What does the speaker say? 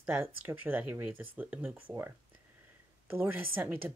That scripture that he reads is in Luke 4. The Lord has sent me to